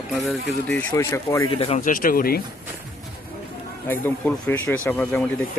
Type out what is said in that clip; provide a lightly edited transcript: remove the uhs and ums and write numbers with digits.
আপনাদেরকে যদি সরিষা কোয়ালিটি দেখানোর চেষ্টা করি, একদম ফুল ফ্রেশ রয়েছে, আপনারা যেমনটি দেখতে।